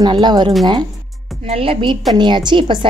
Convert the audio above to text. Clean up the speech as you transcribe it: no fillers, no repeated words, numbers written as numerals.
நல்லா வருங்க. நல்லா பீட் பண்ணியாச்சு. இப்போ